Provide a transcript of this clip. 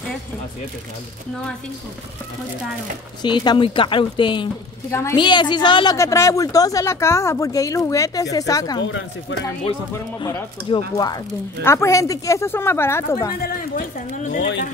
A 7 sale. No, a 5. Muy caro. Sí, está muy caro usted. Mire, si solo lo que trae bultoso es la caja, porque ahí los juguetes se sacan. Cobran, si fueran en bolsa, fueran más baratos. Yo guardo. Ah, pues gente, que estos son más baratos, va. Mándalos en bolsa, no los de la caja.